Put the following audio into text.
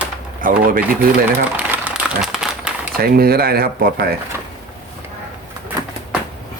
เอาโรยไปที่พื้นเลยนะครับ นะ ใช้มือก็ได้นะครับ ปลอดภัย